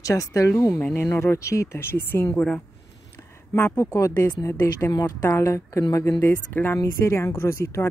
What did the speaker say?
Această lume nenorocită și singură. Mă apucă o deznădejde mortală când mă gândesc la mizeria îngrozitoare.